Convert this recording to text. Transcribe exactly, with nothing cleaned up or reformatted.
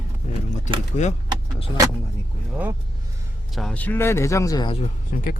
네, 이런 것들 있고요. 자, 수납 공간이 있고요. 자, 실내 내장재 아주 좀 깨끗.